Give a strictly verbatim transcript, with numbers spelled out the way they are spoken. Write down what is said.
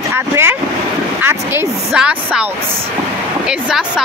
At where? At Ezza South. Ezza South.